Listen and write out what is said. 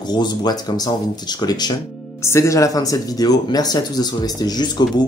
Grosse boîte comme ça en vintage collection. C'est déjà la fin de cette vidéo, merci à tous d'être restés jusqu'au bout.